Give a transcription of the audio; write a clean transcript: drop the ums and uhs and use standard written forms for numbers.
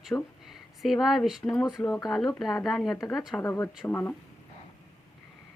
శివ విష్ణువు శ్లోకాలు ప్రాధాన్యతగా చదవచ్చు మనం.